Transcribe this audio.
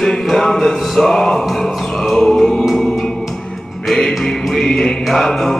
Down that soft and slow. Baby, we ain't got no.